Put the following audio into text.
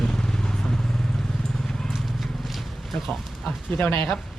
เจ้าของอ่ะอยู่แถวไหนครับ?